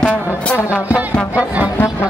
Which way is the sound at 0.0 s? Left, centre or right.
Centre.